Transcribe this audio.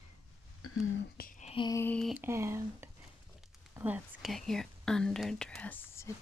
Okay, and let's get your underdress.